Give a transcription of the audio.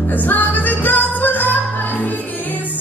As long as he does whatever he is.